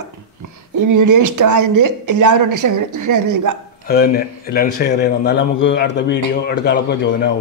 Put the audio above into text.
ഈ വീഡിയോ ഇഷ്ടമായെങ്കിൽ എല്ലാവരോടും ഷെയർ ചെയ്യുക. അത് തന്നെ, എല്ലാവരും ഷെയർ ചെയ്യണം. എന്നാലും നമുക്ക് അടുത്ത വീഡിയോ എടുക്കാനുള്ള പ്രചോദനമാവും.